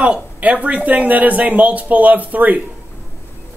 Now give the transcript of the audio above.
Everything that is a multiple of 3.